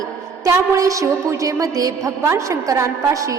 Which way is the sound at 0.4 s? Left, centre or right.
Right.